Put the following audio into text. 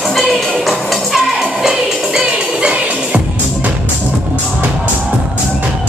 B A B C D.